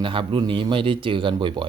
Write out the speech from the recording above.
นะครับ รุ่นนี้ไม่ได้เจอกันบ่อยๆ